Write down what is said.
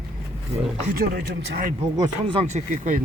구조를 좀 잘 보고 손상 새끼 거.